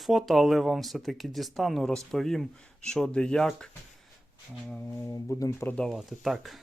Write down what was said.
Фото, але вам все-таки дістану, розповім, що де як будемо продавати. Так.